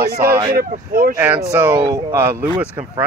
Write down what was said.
side. And so Lewis confronted.